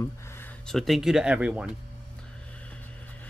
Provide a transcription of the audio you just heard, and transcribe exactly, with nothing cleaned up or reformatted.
So thank you to everyone.